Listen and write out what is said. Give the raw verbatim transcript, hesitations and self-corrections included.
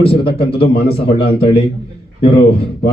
ಮೂಡಿಸಿರ್ತಕ್ಕಂಥದ್ದು ಮಾನಸ ಹೊಳ್ಳ ಅಂತ ಹೇಳಿ ಇವರು.